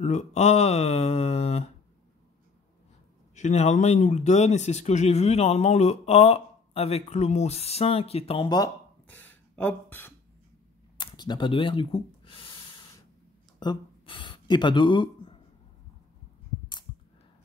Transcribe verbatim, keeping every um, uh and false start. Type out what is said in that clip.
Le A, euh, généralement, il nous le donne, et c'est ce que j'ai vu. Normalement, le A avec le mot saint qui est en bas, hop, qui n'a pas de R du coup, hop, et pas de E.